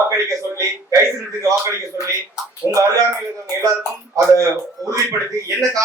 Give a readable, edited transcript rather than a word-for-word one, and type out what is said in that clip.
வாக்களிக்க சொல்லி, கை சின்னத்துக்கு வாக்களிக்க சொல்லி, உங்க அருகாமையில் இருக்கிறவங்க எல்லாருக்கும் அதை உறுதிப்படுத்தி என்ன.